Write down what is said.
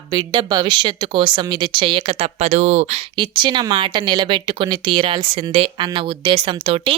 బిడ్డ భవిష్యత్తు కోసం ఇది చెయ్యక తప్పదు, ఇచ్చిన మాట నిలబెట్టుకుని తీరాల్సిందే అన్న ఉద్దేశంతో.